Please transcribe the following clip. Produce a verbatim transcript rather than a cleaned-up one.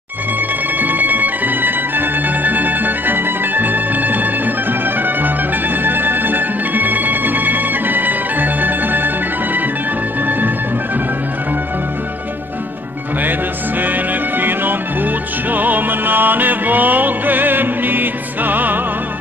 Pred Senkinom kućom nane vodenica.